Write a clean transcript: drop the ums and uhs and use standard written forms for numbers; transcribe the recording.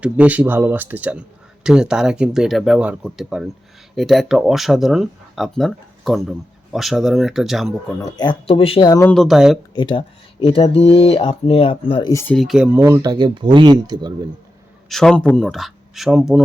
একটু বেশি ভালোবাসতে চান, ঠিক আছে, তারা কিন্তু এটা ব্যবহার করতে পারেন। এটা একটা অসাধারণ আপনার কন্ডম, অসাধারণ একটা জাম্বো কন্ডম, এত বেশি আনন্দদায়ক এটা। এটা দিয়ে আপনি আপনার স্ত্রীকে মনটাকে ভরিয়ে দিতে পারবেন সম্পূর্ণটা।